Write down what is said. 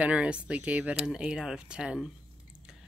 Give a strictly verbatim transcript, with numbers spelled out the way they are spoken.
Generously gave it an eight out of ten.